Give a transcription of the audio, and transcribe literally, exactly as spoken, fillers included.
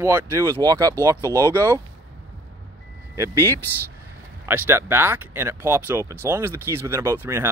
What do is walk up, block the logo. It beeps. I step back and it pops open. So long as the key's within about three and a half.